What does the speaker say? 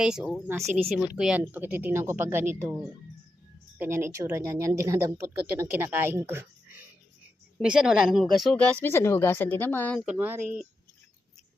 Guys, oh, nasinisimot ko yan. Pag titingnan ko pag ganito, ganyan itsura niyan. Yan, dinadampot ko yun ang kinakain ko. Minsan wala nang hugas-hugas. Minsan hugasan din naman, kunwari.